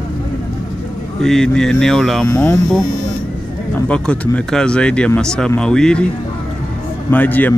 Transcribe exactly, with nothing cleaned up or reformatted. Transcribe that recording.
Hii ni eneo la Mombo ambako tumekaa zaidi ya masaa mawili. Maji ya.